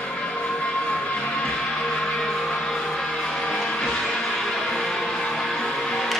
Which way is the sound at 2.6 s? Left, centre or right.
Centre.